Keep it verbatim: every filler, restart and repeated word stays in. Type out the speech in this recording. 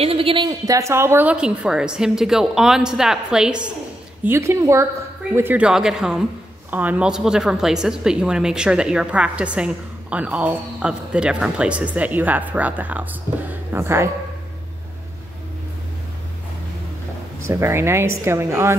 In the beginning, that's all we're looking for is him to go on to that place. You can work with your dog at home on multiple different places, but you wanna make sure that you're practicing on all of the different places that you have throughout the house, okay? So very nice, going on.